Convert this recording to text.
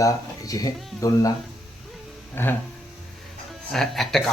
এই যে দোলনা, হ্যাঁ, একটা।